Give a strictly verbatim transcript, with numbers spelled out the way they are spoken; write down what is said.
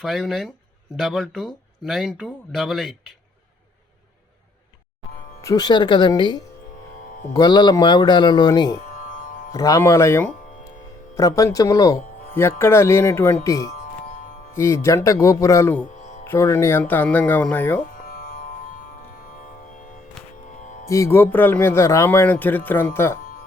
Five nine double two nine two double eight. చూశారు కదండి గొల్లల మామిడాడలోని రామాలయం. ప్రపంచంలో ఎక్కడా లేనటువంటి ఈ జంట గోపురాలు చూడండి ఎంత అందంగా ఉన్నాయో. ఈ గోపురాల మీద రామాయణ చరిత్ర అంతా.